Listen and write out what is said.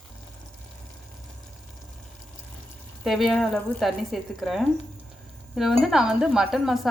தேவையான அளவு தண்ணி சேர்த்துக்கிறேன். இதில் வந்து நான் வந்து மட்டன் மசாலா.